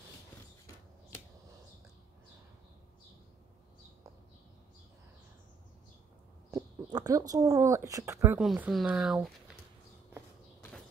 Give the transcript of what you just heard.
Okay, let's all electric Pokemon for now.